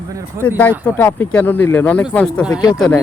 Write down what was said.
তো দায়িত্বটা আপনি কেন নিলেন? অনেক মানুষ তো আছে, কেউ তো নেয়।